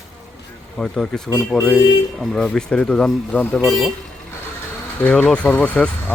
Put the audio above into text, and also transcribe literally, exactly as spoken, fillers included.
হয়তো কিছুক্ষণ পরেই আমরা বিস্তারিত জানতে পারবো। এই হলো সর্বশেষ।